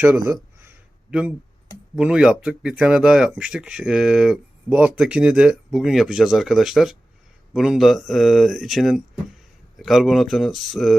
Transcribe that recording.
Başarılı. Dün bunu yaptık. Bir tane daha yapmıştık. Bu alttakini de bugün yapacağız arkadaşlar. Bunun da içinin karbonatını